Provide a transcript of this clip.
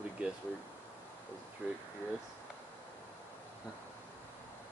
Bit of guesswork. That was a trick, yes.